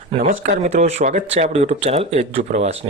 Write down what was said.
નમસ્કાર મિત્રો, સ્વાગત છે આપણી યુટ્યુબ ચેનલ એજ્યુ પ્રવાસની.